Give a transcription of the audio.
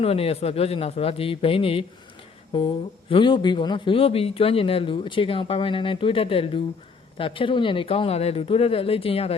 နွယ်နေရဆိုတာပြောချင်တာဆိုတာဒီဘိန်းတွေဟိုရိုးရိုးဘီပေါ့နော်ရိုးရိုးဘီကျွမ်းကျင်တဲ့လူအခြေခံပိုင်ပိုင်နိုင်နိုင်တွေးတတ်တဲ့လူဒါဖြတ်ထိုးဉာဏ်တွေကောင်းလာတဲ့လူတွေးတတ်တဲ့အလေ့ကျင့်ရတဲ့။